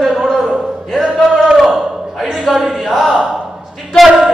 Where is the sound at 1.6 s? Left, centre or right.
Centre.